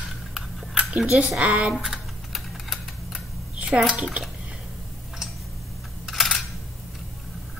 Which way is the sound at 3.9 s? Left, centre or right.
Centre.